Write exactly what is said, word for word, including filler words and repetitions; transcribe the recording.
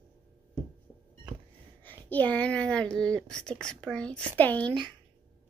Yeah, and I got a lipstick spray stain.